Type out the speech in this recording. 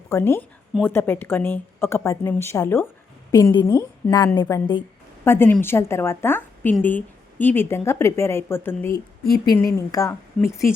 కొని మూత పెట్టుకొని ఒక 10 నిమిషాలు పిండిని నాననివ్వండి. 10 నిమిషాల తర్వాత పిండి ఈ విధంగా ప్రిపేర్ అయిపోతుంది. ఈ పిండిని ఇంకా మిక్సీ